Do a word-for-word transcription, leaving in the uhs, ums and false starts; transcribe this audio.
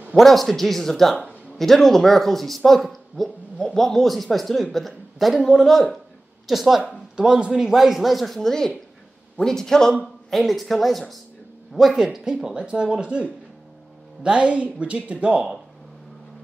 What else could Jesus have done? He did all the miracles, he spoke. What, what, what more is he supposed to do? But they didn't want to know. Just like the ones when he raised Lazarus from the dead. We need to kill him, and let's kill Lazarus. Wicked people, that's what they wanted to do. They rejected God.